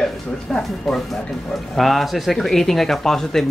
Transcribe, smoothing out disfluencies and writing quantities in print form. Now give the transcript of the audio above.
So it's back and forth, back and forth. So it's like creating like a positive